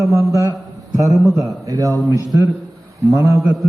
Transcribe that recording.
Zamanda tarımı da ele almıştır. Manavgat'ın